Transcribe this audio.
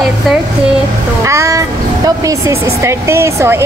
30 to Ah, 2 pieces is 30. So,